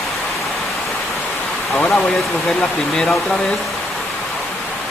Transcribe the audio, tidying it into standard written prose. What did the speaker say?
Ahora voy a escoger la primera otra vez.